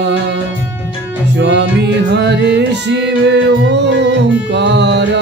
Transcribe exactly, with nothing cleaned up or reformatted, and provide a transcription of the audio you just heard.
Swami Hari Shiv Omkara.